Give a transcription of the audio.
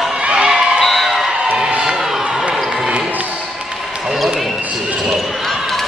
They serve for the ace. 11-12.